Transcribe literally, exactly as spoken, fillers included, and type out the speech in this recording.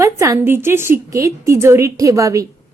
चांदीचे शिक्के तिजोरीत ठेवावे.